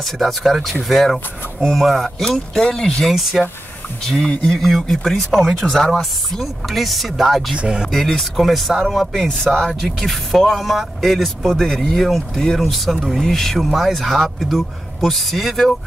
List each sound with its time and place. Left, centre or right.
0.0 s speech: centre
3.2 s speech: centre
4.0 s speech: centre
7.5 s speech: centre
7.9 s speech: centre